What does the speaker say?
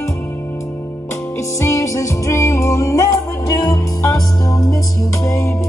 It seems this dream will never do. I still miss you, baby.